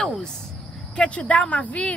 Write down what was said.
Deus quer te dar uma vida.